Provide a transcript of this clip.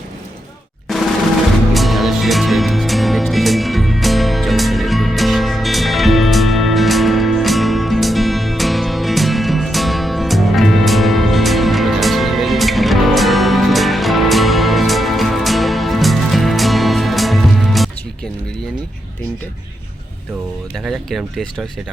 Jhalda station ছেড়ে দিয়েছি, next station জংশনের উদ্দেশ্যে। আমরা ঝালদা স্টেশন থেকে কিন্তু খাবার দাবার অর্ডার করে দিয়েছিলাম। চিকেন বিরিয়ানি তিনটে, তো দেখা যাক কিরম টেস্ট হয় সেটা।